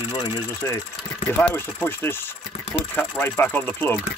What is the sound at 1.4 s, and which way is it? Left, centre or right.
Speech, centre.